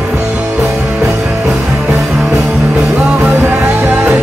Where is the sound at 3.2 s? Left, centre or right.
Right.